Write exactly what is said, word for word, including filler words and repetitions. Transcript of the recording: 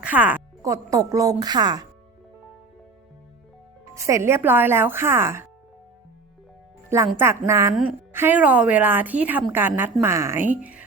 ค่ะ กดตกลงค่ะ เสร็จเรียบร้อยแล้วค่ะ หลังจากนั้นให้รอเวลาที่ทำการนัดหมาย